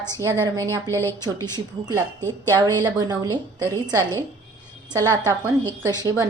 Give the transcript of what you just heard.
या दरम्यान आपल्याला एक छोटीशी भूक लागते, त्यावेळेला बनवले तरी चालेल. चला आता आपण हे कसे.